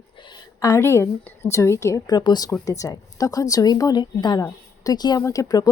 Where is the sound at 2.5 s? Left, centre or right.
Left.